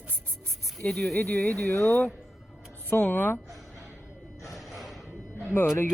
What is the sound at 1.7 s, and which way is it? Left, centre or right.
Speech, left.